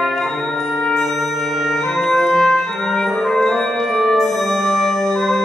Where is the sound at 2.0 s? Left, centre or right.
Centre.